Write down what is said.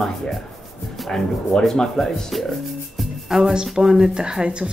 I here? And what is my place here? I was born at the height of